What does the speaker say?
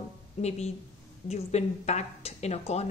Maybe you've been backed in a corner.